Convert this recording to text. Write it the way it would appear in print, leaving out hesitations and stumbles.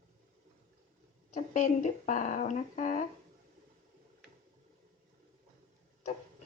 จะเป็นหรือเปล่านะคะ ตุ๊บ